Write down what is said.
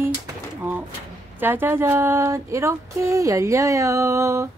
짜자잔 이렇게 열려요.